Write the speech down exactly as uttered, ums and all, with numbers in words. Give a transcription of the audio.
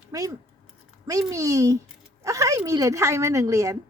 ไม่ ไม่มีเอ้ยมีเหรียญไทยมาหนึ่งเหรียญ